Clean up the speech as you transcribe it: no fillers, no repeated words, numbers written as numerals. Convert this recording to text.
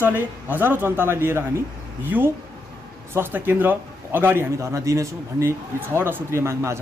हजारौं जनतालाई लिएर हामी यो स्वास्थ्य केन्द्र अगाडि हामी धरना दिनेछौँ भन्ने यो 6वटा सूत्रीय मागमा आज।